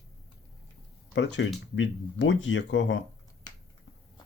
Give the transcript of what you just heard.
Працюють від будь-якого.